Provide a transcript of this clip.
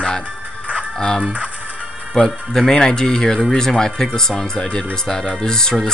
That. But the main idea here, the reason why I picked the songs that I did was that there's sort of